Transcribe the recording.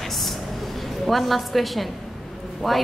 One last question. Why